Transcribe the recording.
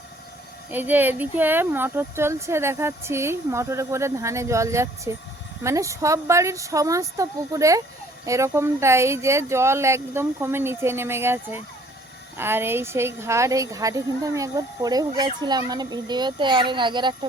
এই যে এদিকে মোটর চলছে দেখাচ্ছি, মোটরে করে ধানে জল যাচ্ছে। মানে সব বাড়ির সমস্ত পুকুরে এরকমটা, এই যে জল একদম কমে নিচে নেমে গেছে। আর এই সেই ঘাট, এই ঘাটে কিন্তু আমি একবার পড়েও গেছিলাম, মানে ভিডিওতে অনেক আগের একটা।